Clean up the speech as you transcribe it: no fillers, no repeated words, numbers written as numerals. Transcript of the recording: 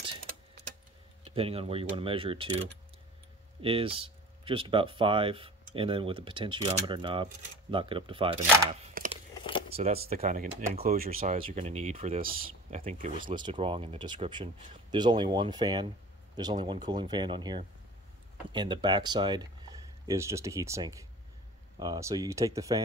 Depending on where you want to measure it to, is just about 5, and then with the potentiometer knob, knock it up to 5.5. So that's the kind of enclosure size you're going to need for this. I think it was listed wrong in the description. There's only one fan. There's only one cooling fan on here. And the backside is just a heatsink. So you take the fan.